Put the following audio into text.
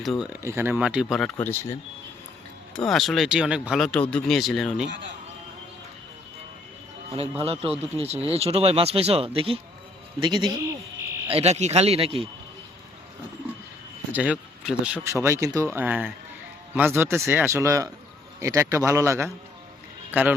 কিন্তু এখানে মাটি ভরাট করেছিলেন। তো আসলে এটি অনেক ভালো একটা উদ্যোগ নিয়েছিলেন উনি, অনেক ভালো একটা উদ্যোগ নিয়েছিলেন। এই ছোট ভাই মাছ পাইছো? দেখি দেখি দেখি, এটা কি খালি নাকি? যাই হোক প্রিয় দর্শক, সবাই কিন্তু মাছ ধরতেছে। আসলে এটা একটা ভালো লাগা, কারণ।